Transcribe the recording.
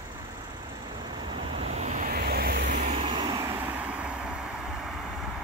(no speech)